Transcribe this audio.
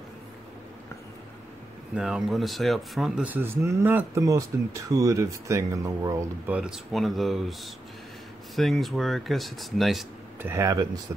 Now I'm going to say up front, this is not the most intuitive thing in the world, but it's one of those things where I guess it's nice to have it instead